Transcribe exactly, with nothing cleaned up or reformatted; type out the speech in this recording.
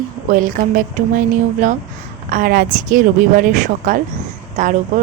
Welcome back to my new blog. আর আজকে রবিবারের সকাল, তার উপর।